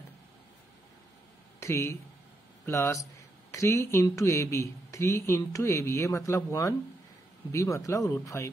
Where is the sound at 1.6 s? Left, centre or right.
Left.